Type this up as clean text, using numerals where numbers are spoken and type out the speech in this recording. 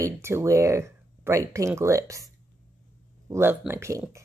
To wear bright pink lips. Love my pink.